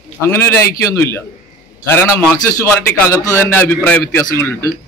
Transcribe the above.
അങ്ങനെ ഒരു ഐക്യമൊന്നുമില്ല. കാരണം മാർക്സിസ്റ്റ് പാർട്ടിക്കകത്ത് തന്നെ അഭിപ്രായ വ്യത്യാസങ്ങളുണ്ട്.